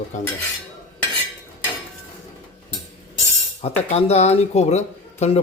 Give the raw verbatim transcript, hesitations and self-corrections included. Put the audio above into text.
कांदा. आता कांदा आणि खोबरं थंड.